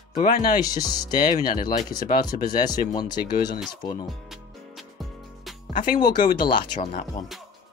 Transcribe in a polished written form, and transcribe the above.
But right now he's just staring at it like it's about to possess him once it goes on his funnel. I think we'll go with the latter on that one.